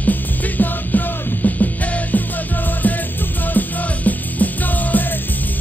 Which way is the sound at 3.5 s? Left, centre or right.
Left.